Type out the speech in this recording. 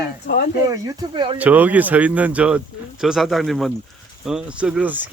저한테 그 유튜브에 올려. 저기 서 있는 저 사장님은 선글라스.